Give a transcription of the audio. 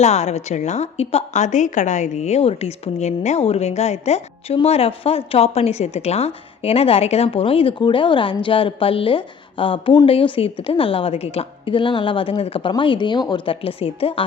ஆற வச்சிடலாம். இப்போ அதே கடாயிலேயே ஒரு டீஸ்பூன் எண்ணெய், ஒரு வெங்காயத்தை சும்மா ரஃப்பாக சாப் பண்ணி சேர்த்துக்கலாம். ஏன்னா அதை அரைக்க தான் போகிறோம். இது கூட ஒரு 5-6 பல் பூண்டையும் சேர்த்துட்டு நல்லா வதக்கிக்கலாம். இதெல்லாம் நல்லா வதங்கினதுக்கப்புறமா இதையும் ஒரு தட்டில் சேர்த்து.